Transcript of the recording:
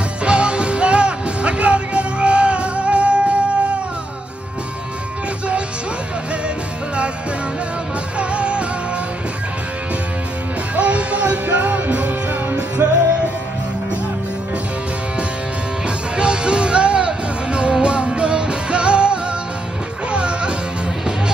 12 o'clock, I gotta get a ride. There's a truck ahead, lights staring at my eye. Oh my God, no time to take. Got to left, 'cause I know I'm gonna die. Why?